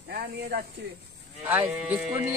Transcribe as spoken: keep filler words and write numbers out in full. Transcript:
হ্যাঁ, নিয়ে যাচ্ছি। আয়, বিস্কুট নিয়ে।